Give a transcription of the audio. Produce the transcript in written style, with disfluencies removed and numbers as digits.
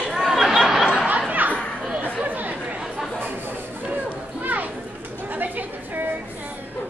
Yeah, of course I know Drake. Hi. I met you at the church and.